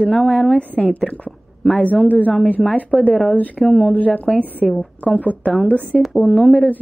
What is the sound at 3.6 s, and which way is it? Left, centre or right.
Speech, centre.